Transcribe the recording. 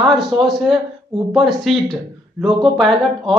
400 से ऊपर seat loco pilot.